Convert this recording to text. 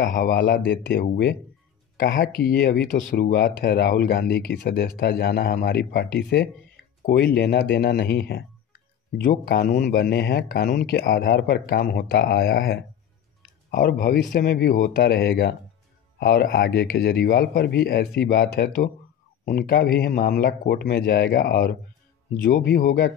हवाला देते हुए कहा कि ये अभी तो शुरुआत है, राहुल गांधी की सदस्यता जाना हमारी पार्टी से कोई लेना देना नहीं है। जो कानून बने हैं कानून के आधार पर काम होता आया है और भविष्य में भी होता रहेगा। और आगे केजरीवाल पर भी ऐसी बात है तो उनका भी मामला कोर्ट में जाएगा और जो भी होगा।